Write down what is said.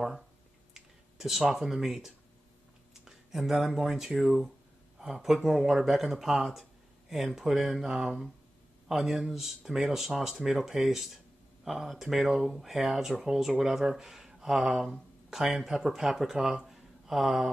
To soften the meat. And then I'm going to put more water back in the pot and put in onions, tomato sauce, tomato paste, tomato halves or wholes or whatever, cayenne pepper, paprika,